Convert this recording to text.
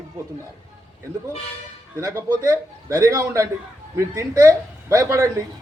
పోతున్నారు. ఎందుకు? తినకపోతే ధైర్యంగా ఉండండి, మీరు తింటే భయపడండి.